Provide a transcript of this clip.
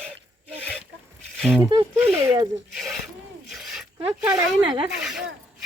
तिथंच ठेवलंय अजून का काढाई ना का?